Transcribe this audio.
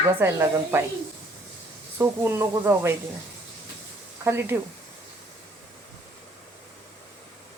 बसायला लागन पाय. सोकवून नको जाऊ बाई ते. खाली ठेव.